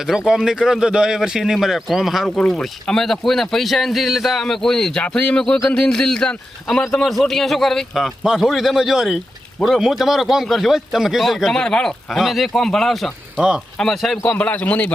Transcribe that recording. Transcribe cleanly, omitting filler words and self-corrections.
અધરો કોમ નહીં કરો ને તો 10 વર્ષ નહીં મરે. કોમ સારું કરવું પડશે. અમે તો કોઈના પૈસા નથી લેતા, અમે કોઈ જાફરી અમે કોઈ કંથી નથી લેતા. અમારે તમારે સોટિયા શું કરવી? હા. મારે થોડી તમે જો રહી બરોબર, હું તમારો કામ કરશું બસ, તમે કેસ તો તમારે ભાળો, અમે જે કોમ ભણાવશો. હા. અમારે સાહેબ કોમ ભણાવશે, હું નહીં.